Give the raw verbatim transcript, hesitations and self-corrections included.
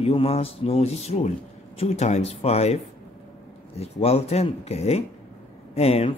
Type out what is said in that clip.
You must know this rule. two times five equal ten, okay? And.